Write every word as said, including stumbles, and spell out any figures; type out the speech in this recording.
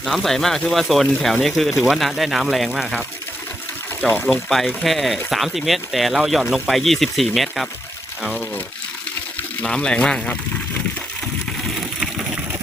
น้ำใสมากคือว่าโซนแถวนี้คือถือว่าน้ำได้น้ำแรงมากครับ เจาะลงไปแค่ สามสิบ เมตร แต่เราหย่อนลงไป ยี่สิบสี่ เมตรครับ เอา น้ำแรงมากครับ